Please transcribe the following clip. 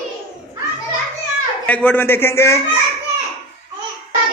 Black board में देखेंगे।